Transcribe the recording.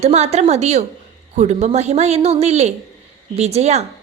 അത് മാത്രം മതിയോ? കുടുംബമഹിമ എന്നൊന്നില്ലേ? വിജയ.